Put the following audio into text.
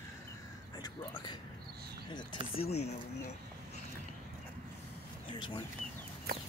Hydro rock. There's a tazillion of them though. There's one.